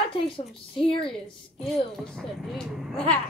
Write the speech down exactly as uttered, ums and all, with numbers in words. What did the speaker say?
That takes some serious skills to do that.